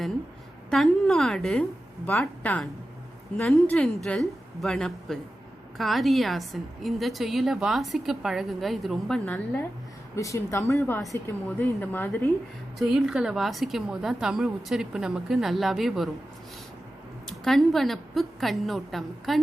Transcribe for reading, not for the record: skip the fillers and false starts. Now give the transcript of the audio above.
தன்னாடு வாட்டான் நன்றென்றல் வனப்பு காரியாசான். இந்த செய்யுளை வாசிக்க பழகுங்க. இது ரொம்ப நல்ல விஷயம். தமிழ் வாசிக்கும் போது இந்த மாதிரி செய்யுள்களை வாசிக்கும் போது தான் தமிழ் உச்சரிப்பு நமக்கு நல்லாவே வரும். கண்வனப்பு கண்ணோட்டம். கண்.